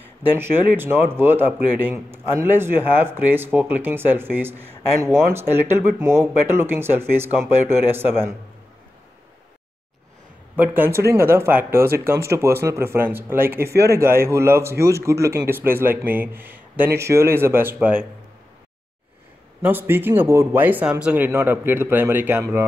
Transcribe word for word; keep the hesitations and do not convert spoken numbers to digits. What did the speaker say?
then surely it's not worth upgrading unless you have craze for clicking selfies and wants a little bit more better looking selfies compared to your S seven. But considering other factors, it comes to personal preference. Like if you're a guy who loves huge good looking displays like me, then it surely is the best buy. Now speaking about why Samsung did not upgrade the primary camera.